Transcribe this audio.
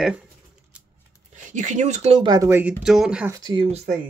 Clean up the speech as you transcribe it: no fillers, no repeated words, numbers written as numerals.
You can use glue, by the way. You don't have to use these.